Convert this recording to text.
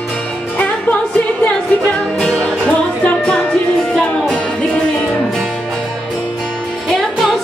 And she dance because won't stop until it's down.